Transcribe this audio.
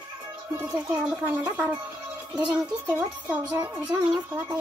Смотрите, я сделала буквально, да, пару движений кистью, и вот все, уже у меня скула.